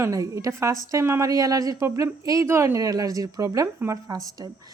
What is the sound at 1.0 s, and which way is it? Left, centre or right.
Speech, right.